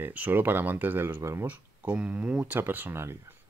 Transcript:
Solo para amantes de los vermús con mucha personalidad.